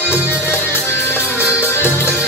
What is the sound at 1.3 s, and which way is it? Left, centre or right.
Music, left.